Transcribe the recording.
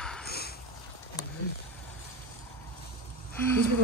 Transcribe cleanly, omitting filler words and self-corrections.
He's been